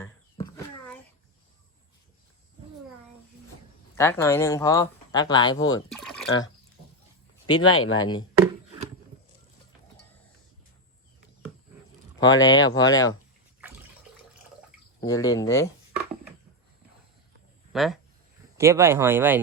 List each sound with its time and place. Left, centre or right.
0.0 s a sound: centre
3.9 s speech: centre
5.6 s a sound: centre
7.4 s speech: centre
7.7 s speech: left
12.2 s speech: left
12.5 s speech: centre
15.0 s speech: centre
17.7 s speech: centre